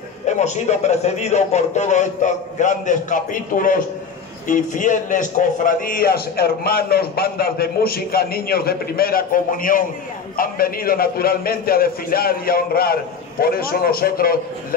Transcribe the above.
Hemos sido precedidos por todos estos grandes capítulos y fieles cofradías, hermanos, bandas de música, niños de primera comunión, han venido naturalmente a desfilar y a honrar. Por eso nosotros.